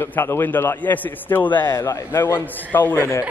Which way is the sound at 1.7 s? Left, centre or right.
Left.